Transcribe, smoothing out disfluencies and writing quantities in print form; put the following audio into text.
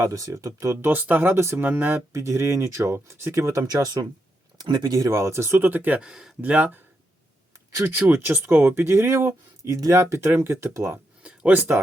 Градусів. Тобто до 100 градусів вона не підігріє нічого. Скільки ви там часу не підігрівали. Це суто таке для чуть-чуть часткового підігріву і для підтримки тепла. Ось так.